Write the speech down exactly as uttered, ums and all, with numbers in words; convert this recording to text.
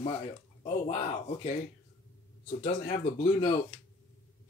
My, oh wow, okay. So it doesn't have the Blue Note.